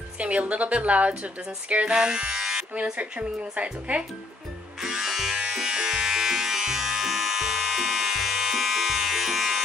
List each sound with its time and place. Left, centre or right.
0.2 s speech: right
2.7 s speech: right
4.8 s electric shaver: centre